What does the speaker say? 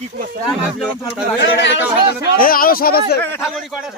এ আরো সাপ আছে।